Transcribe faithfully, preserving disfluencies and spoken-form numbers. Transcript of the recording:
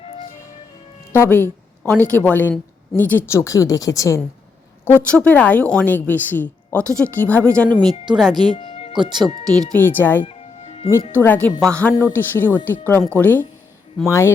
তবে অনেকে বলেন নিজের চোখেও দেখেছেন। কচ্ছপের আয়ু অনেক বেশি, অথচ কিভাবে যেন মৃত্যুর আগে কচ্ছপ টের পেয়ে যায়। মৃত্যুর আগে বাহান্নটি সিঁড়ি অতিক্রম করে মায়ের।